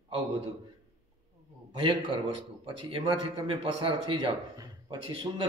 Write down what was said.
આવું બધું ભયંકર વસ્તુ. પછી એમાંથી તમે પસાર થઈ જાઓ, પછી સુંદર.